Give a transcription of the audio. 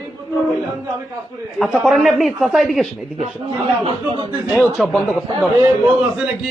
আচ্ছা করেন আপনি চাচা, এদিকে এসেন, এদিকে এসেন। এই উৎসব বন্ধ করতে। আছে নাকি?